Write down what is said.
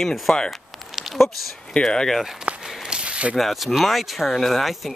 And fire. Oops. Here, I got it. Like now it's my turn, and I think.